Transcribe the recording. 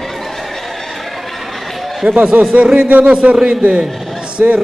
¿Qué pasó? ¿Se rinde o no se rinde? Se